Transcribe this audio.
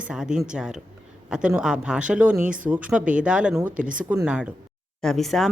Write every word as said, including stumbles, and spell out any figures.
సాధించారు. అతను ఆ భాషలోని సూక్ష్మ భేదాలను తెలుసుకున్నాడు. కవి.